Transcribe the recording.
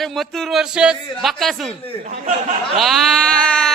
Mathur versus Bakasur.